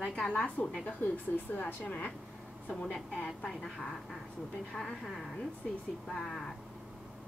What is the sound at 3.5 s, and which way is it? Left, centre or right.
A woman's voice, centre.